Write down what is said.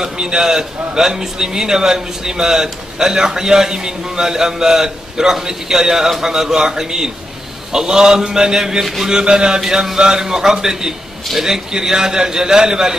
والمؤمنات والمسلمين والمسلمات الأحياء منهم والأموات برحمتك يا أرحم الراحمين. اللهم نور قلوبنا بأنوار محبتك وذكر يا ذا الجلال.